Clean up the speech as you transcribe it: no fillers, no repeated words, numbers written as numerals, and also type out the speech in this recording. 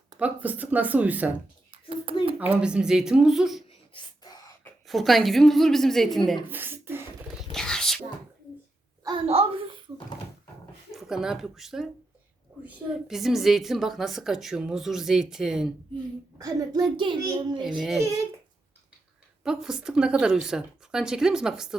Bak fıstık nasıl uysal. Ama bizim zeytin muzur. Furkan gibi muzur bizim zeytinde. Furkan ne yapıyor kuşlar? Kuşlar. Bizim zeytin bak nasıl kaçıyor. Muzur zeytin. Kanatlar geliyormuş. Evet. Bak fıstık ne kadar uysal. Furkan çekilir misin? Bak fıstık.